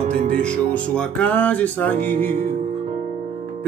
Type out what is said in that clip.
Ontem deixou sua casa e saiu.